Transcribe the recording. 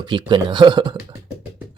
พริกเพิ่น